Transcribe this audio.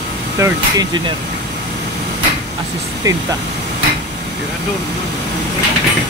Third engineer. Asistenta. Tirador.